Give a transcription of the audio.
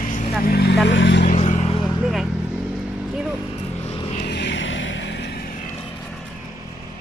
ดันนี่ดันนี่ นี่ไง นี่ลูก